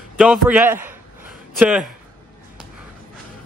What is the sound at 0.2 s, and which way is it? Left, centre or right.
A man's voice, centre.